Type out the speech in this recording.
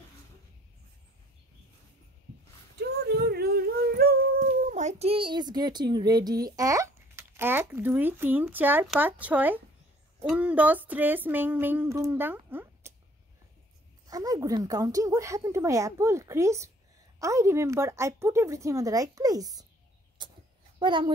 My tea is getting ready. 1 2 3 4 5 6 1 2 3 meng meng dung dang. Am I good in counting? What happened to my apple crisp? I remember I put everything on the right place. Well, I'm